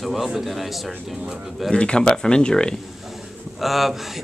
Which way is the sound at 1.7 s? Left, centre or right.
Centre.